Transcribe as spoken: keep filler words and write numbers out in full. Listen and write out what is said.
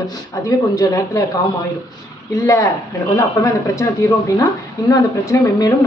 அதுவே கொஞ்சம் நேரத்தில் காம் ஆயிடும். இல்லை எனக்கு வந்து அப்போவே அந்த பிரச்சனை தீரும் அப்படின்னா இன்னும் அந்த பிரச்சனை மென்மேலும்.